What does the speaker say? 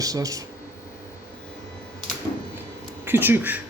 Arkadaşlar. Küçük.